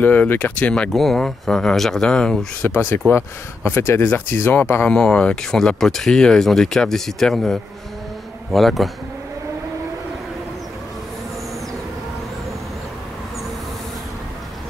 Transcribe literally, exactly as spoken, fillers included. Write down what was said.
Le, le quartier Magon, hein, enfin, un jardin, ou je sais pas c'est quoi. En fait, il y a des artisans apparemment euh, qui font de la poterie, euh, ils ont des caves, des citernes, euh, voilà quoi.